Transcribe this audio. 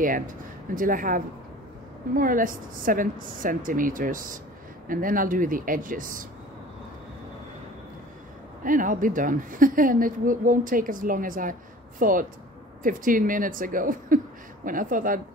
End until I have more or less 7 centimeters, and then I'll do the edges and I'll be done. And it won't take as long as I thought 15 minutes ago when I thought I'd